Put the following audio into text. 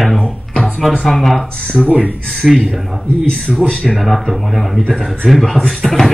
松丸さんがすごい推理だな、いいすごい視点だなって思いながら見てたら全部外したんで。